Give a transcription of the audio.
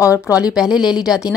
और ट्रॉली पहले ले ली जाती ना।